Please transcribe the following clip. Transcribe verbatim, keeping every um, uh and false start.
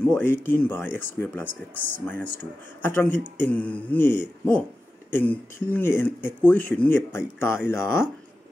Mo eighteen by x square plus x minus two. Atang hin eng nge mo eng thil nge eng equation nge pai ta ila.